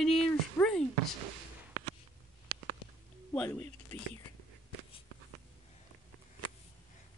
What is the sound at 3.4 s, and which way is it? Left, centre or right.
Speech, centre.